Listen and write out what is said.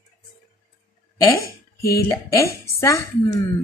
إيه سهم.